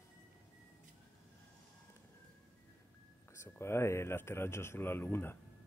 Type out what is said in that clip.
Questo qua è l'atterraggio sulla Luna.